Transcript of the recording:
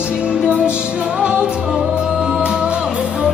心都熟透。